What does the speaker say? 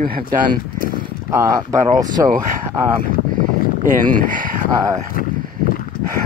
Have done, but also in